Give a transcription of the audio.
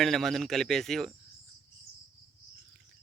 మందును కలిపేసి.